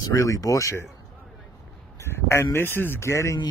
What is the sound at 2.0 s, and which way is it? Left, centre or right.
Speech, left.